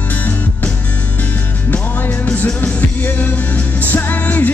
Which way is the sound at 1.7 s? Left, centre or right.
Left.